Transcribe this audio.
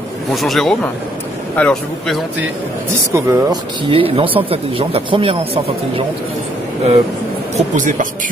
Bonjour Jérôme. Alors je vais vous présenter Discover, qui est l'enceinte intelligente, la première enceinte intelligente proposée par.